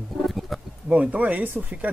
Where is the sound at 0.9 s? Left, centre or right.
Right.